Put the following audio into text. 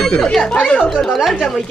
じゃあ太陽君とランちゃんも。